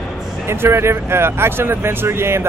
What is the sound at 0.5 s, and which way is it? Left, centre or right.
Speech, right.